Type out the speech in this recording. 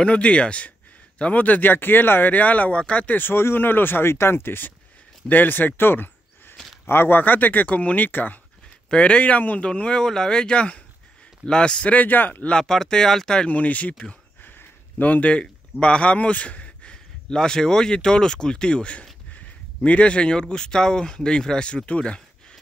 Buenos días, estamos desde aquí en la vereda del Aguacate. Soy uno de los habitantes del sector Aguacate que comunica Pereira, Mundo Nuevo, La Bella, La Estrella, la parte alta del municipio, donde bajamos la cebolla y todos los cultivos. Mire, señor Gustavo de Infraestructura.